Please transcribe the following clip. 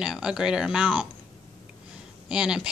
a greater amount. And in